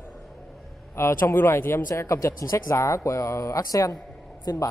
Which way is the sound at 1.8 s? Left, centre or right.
Left.